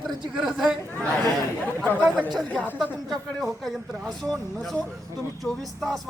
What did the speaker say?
यंत्राची गरज आहे? आता लक्षात घ्या, आता तुमच्याकडे होका यंत्र असो नसो, तुम्ही 24 तास.